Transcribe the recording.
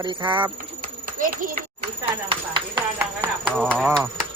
สดีครับ เวที ลิซ่าดังป่าลิซ่าดังระดับ อ๋อ